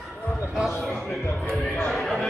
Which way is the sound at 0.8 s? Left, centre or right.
Left.